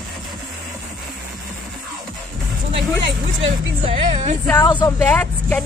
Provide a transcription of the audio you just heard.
Zondagmiddag goed, we hebben pizza, hè. Pizza als ontbijt kan.